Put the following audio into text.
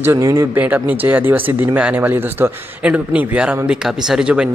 जो new new band अपनी जय आदिवासी दिन में आने वाली है दोस्तों। एंड अपनी व्यारा में भी काफ़ी सारी जो भाई।